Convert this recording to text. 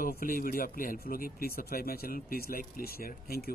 Hopefully video आपके लिए helpful होगी। Please subscribe my channel, please like, please share. Thank you.